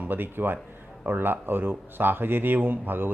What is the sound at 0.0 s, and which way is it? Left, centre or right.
A man's voice, right.